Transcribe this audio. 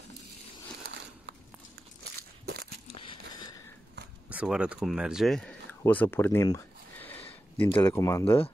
O să vă arăt cum merge. O să pornim din telecomandă.